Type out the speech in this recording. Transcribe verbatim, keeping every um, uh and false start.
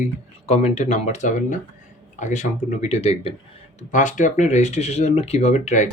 কমেন্টে নাম্বার চাবেন না, আগে সম্পূর্ণ ভিডিও দেখবেন। তো ফার্স্টে আপনি রেজিস্ট্রেশনের জন্য কীভাবে ট্রাই।